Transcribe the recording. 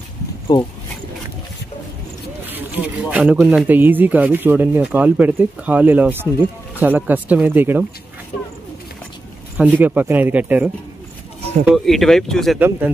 ఓ అనుకున్నంత ఈజీ కాదు. చూడండి, ఆ కాలు పెడితే కాలు ఇలా వస్తుంది, చాలా కష్టమే దిగడం, అందుకే పక్కన ఇది కట్టారు. సో ఇటువైపు చూసేద్దాం. దాని